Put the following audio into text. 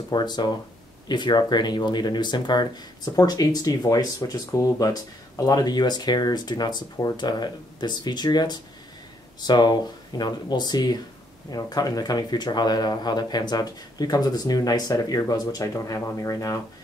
Support, so if you're upgrading, you will need a new SIM card. It supports HD voice, which is cool, but a lot of the US carriers do not support this feature yet. So, you know, we'll see, you know, in the coming future how that pans out. It comes with this new nice set of earbuds, which I don't have on me right now.